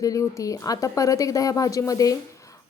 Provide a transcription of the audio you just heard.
होती. आता परत एकदा ह्या भाजीमध्ये.